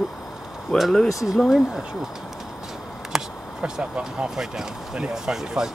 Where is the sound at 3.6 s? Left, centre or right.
Centre.